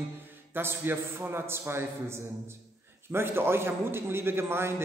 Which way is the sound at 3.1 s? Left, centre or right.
Right.